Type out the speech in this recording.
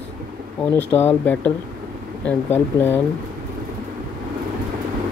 On install better and well planned.